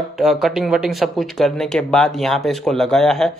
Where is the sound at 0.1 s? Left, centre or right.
Centre.